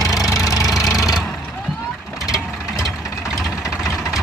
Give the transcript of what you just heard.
(no speech)